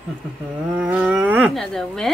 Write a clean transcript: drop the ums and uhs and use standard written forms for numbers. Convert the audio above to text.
Nak